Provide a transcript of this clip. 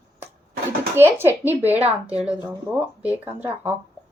ಇದಕ್ಕೇನು ಚಟ್ನಿ ಬೇಡ ಅಂತ ಹೇಳಿದ್ರು ಅವರು, ಬೇಕಂದರೆ ಹಾಕು.